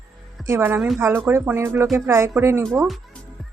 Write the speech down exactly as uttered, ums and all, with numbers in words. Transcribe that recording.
এবার আমি ভালো করে পনিরগুলোকে ফ্রাই করে নিব।